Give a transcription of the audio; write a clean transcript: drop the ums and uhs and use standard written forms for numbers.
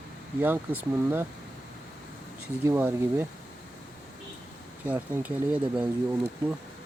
Yan kısmında çizgi var gibi. Kertenkeleye de benziyor oluklu.